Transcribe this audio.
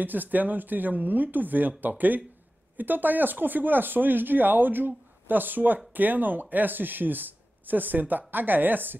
Externo onde esteja muito vento, tá ok? Então tá aí as configurações de áudio da sua Canon SX60HS.